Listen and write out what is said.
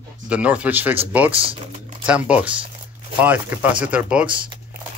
The Northridge Fix books, 10 books, 5 capacitor books.